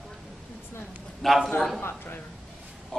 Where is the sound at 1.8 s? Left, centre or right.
Left.